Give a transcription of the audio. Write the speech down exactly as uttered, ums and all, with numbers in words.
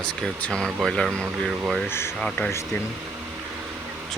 আজকে হচ্ছে আমার ব্রয়লার মুরগির বয়স আঠাশ দিন।